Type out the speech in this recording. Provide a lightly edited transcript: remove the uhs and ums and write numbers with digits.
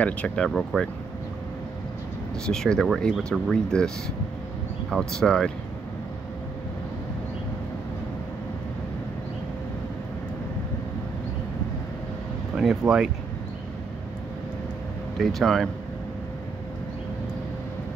Gotta check that real quick, just to show you that we're able to read this outside. Plenty of light, daytime.